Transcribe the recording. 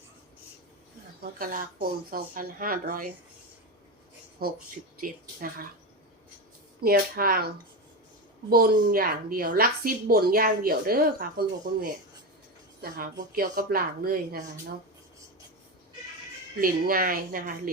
มกราคม 2567 นะคะ แนวทางบนอย่างเดียว หลัก 10 บนอย่างเดียวเด้อค่ะ คุณพ่อคุณแม่นะคะ บ่เกี่ยวกับล่างเลยนะคะเนาะ เล่นง่ายนะคะ